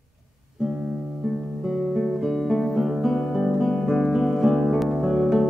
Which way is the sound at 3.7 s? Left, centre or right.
Centre.